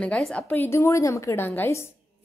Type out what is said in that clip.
Guys. അപ്പോൾ ഇതും കൂടി നമുക്ക് ഇടാം ഗൈസ്.